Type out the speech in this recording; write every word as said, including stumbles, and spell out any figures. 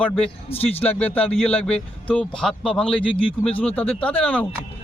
কাটবে, স্টিচ লাগবে, তার ইয়ে লাগবে। তো হাত পা ভাঙলে যে ইকুইপমেন্টসগুলো তাদের তাদের আনা উচিত।